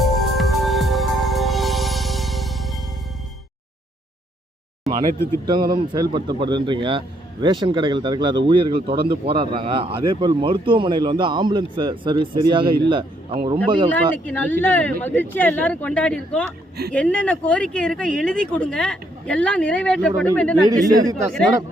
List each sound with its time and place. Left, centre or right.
0.0 s music: centre
5.7 s speech: centre
14.3 s speech: centre
20.7 s speech: centre